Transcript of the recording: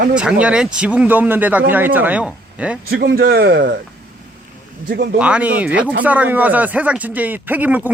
작년엔 지붕도 없는 데다 그냥 했잖아요. 예? 지금 아니 외국 사람이 와서 세상 천지 폐기물.